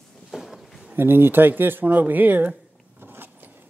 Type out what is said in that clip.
And then you take this one over here.